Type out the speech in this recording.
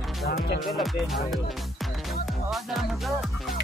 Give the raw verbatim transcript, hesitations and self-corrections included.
چنگے لگے۔